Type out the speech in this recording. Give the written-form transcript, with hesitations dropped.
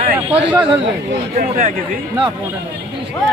কত টাকা ধরলে? 15 টাকা কেজি। না, 15 টাকা।